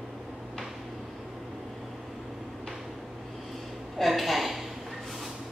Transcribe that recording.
Okay.